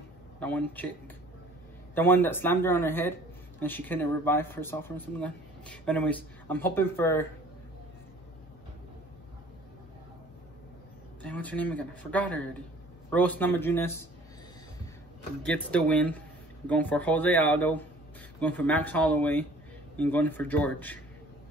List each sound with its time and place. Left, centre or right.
0.4 s a man's voice: centre
11.2 s a man's voice: centre
15.4 s speech: centre